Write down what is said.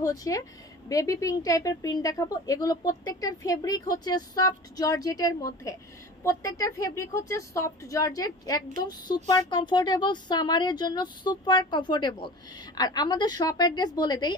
হচ্ছে baby pink টাইপের print দেখাবো। এগুলো প্রত্যেকটার ফেব্রিক হচ্ছে সফট জর্জেটের মধ্যে, প্রত্যেকটার ফেব্রিক হচ্ছে সফট জর্জেট, একদম সুপার কমফোর্টেবল, সামারের জন্য সুপার কমফোর্টেবল। আর আমাদের শপ অ্যাড্রেস বলে দেই।